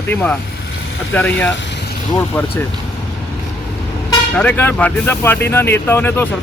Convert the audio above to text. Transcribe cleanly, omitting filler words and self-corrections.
પાર્ટીમાં અત્યારે અહીંયા રોડ પર છે. ખરેખર ભારતીય જનતા પાર્ટીના નેતાઓને તો.